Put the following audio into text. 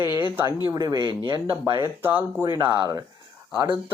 தங்கிவிடுவேன் என்ற பயத்தால் கூறினார். அடுத்த.